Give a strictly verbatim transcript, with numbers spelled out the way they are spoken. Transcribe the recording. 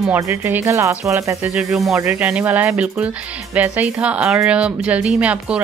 Moderate रहेगा। Last वाला passage जो मॉडरेट रहने वाला है बिल्कुल वैसा ही था। और जल्दी ही मैं आपको।